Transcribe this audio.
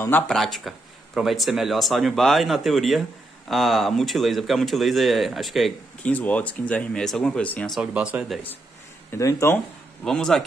Na prática, promete ser melhor a soundbar e na teoria a Multilaser, porque a Multilaser acho que é 15 watts, 15 RMS, alguma coisa assim, a soundbar só é 10. Entendeu? Então, vamos aqui.